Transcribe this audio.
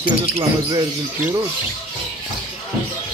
اللهم بارك ال perroche.